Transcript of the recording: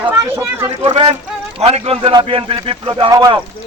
হাতকে শক্তিশালী করবেন মানিকগঞ্জ জেলা বিএনপির বিপ্লবী আহ্বায়ক।